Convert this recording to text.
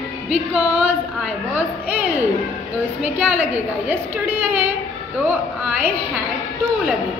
Because I was ill. तो इसमें क्या लगेगा? यस्टरडे है तो I had to लगेगा।